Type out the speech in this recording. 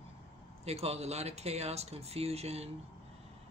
They cause a lot of chaos, confusion.